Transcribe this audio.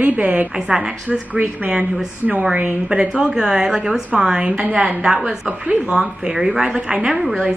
Big. I sat next to this Greek man who was snoring, but it's all good. Like, it was fine. And then that was a pretty long ferry ride. Like, I never realized